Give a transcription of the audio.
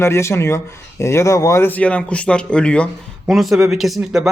Yaşanıyor. Ya da vadesi gelen kuşlar ölüyor. Bunun sebebi kesinlikle ben.